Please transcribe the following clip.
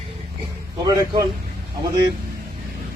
তবে এখন আমাদের।